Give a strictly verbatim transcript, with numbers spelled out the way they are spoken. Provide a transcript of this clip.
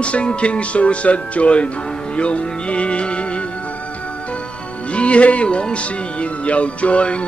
聲傾訴實在唔容易，憶起往事言猶在。